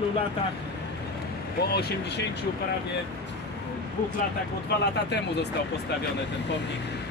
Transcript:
Latach, po 80 prawie 2 latach, bo 2 lata temu został postawiony ten pomnik.